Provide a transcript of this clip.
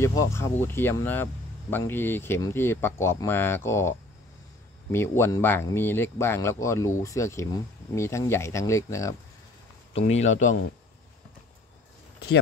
เฉพาะคาบูเทียมนะครับ บางทีเข็มที่ประกอบมาก็ มีอ้วนบ้าง มีเล็กบ้าง แล้วก็รูเสื้อเข็มมีทั้งใหญ่ทั้งเล็กนะครับ ตรงนี้เราต้อง เทียบ